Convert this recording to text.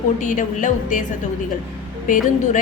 போட்டியிட உள்ள உத்தேச தொகுதிகள்: பெருந்துறை.